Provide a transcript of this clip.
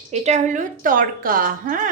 এটা হলো তড়কা। হ্যাঁ।